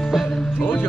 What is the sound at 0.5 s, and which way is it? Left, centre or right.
Music, left.